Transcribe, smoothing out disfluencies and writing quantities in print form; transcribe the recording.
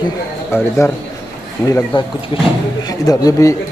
और इधर मुझे लगता है कुछ कुछ इधर जो भी।